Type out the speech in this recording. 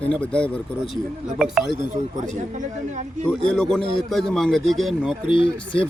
એના બધા વર્કરો છીએ, લગભગ 350 ઉપર છીએ. તો એ લોકોની એક જ માંગ હતી કે નોકરી સેફ.